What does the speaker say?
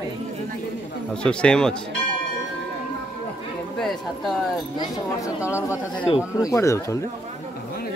ଆଉ ସବୁ ସେମ୍ ଅଛି। କେବେ 7-10 ବର୍ଷ ତଳର କଥା। ସେ ଉପରକୁ କୁଆଡ଼େ ଯାଉଛନ୍ତି?